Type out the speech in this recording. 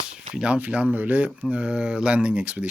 Filan filan böyle Landing Expedition.